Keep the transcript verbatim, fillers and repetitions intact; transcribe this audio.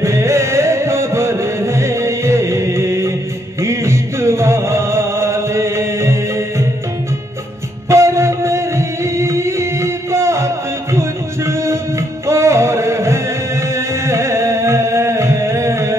बेखबर है ये इश्क वाले, पर मेरी बात कुछ और है।